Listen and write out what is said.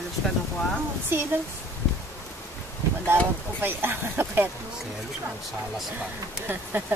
Selos ka no kwa? Selos. Madawag ko pa ano kaya. Selos, magsalas ka.